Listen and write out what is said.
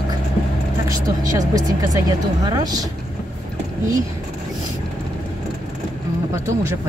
Так что сейчас быстренько заеду в гараж и потом уже.